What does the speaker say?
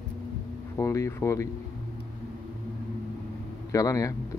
Voli voli. Jalan ya.